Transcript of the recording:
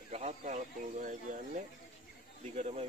ගහක් අරප්ප කියන්නේ දිගටම.